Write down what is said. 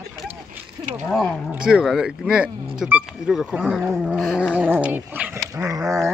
強がね、ちょっと色が濃くなった。